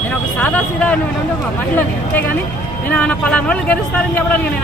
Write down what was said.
నేను ఒక సాదా సీదా అయినటువంటి ఒక మహిళని, అంతేగాని నేను ఆయన పలానా వాళ్ళు గెలుస్తారని చెప్పడానికి నేను.